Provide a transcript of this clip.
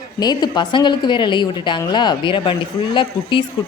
நேற்று பசங்களுக்கு வேறு லீவ் விட்டுட்டாங்களா, வீரபாண்டி ஃபுல்லாக குட்டீஸ்.